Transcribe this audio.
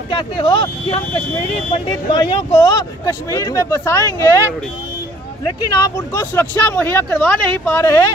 कहते हो कि हम कश्मीरी पंडित भाइयों को कश्मीर में बसाएंगे, लेकिन आप उनको सुरक्षा मुहैया करवा नहीं पा रहे।